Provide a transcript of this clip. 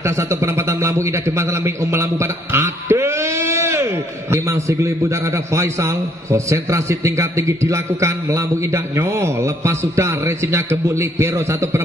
Ada satu penempatan melambung indah di mata lambing melambung pada Ade. Memang Sigli Budar ada Faisal. Konsentrasi tingkat tinggi dilakukan, melambung indah nyo lepas sudah resipnya gembul libero satu.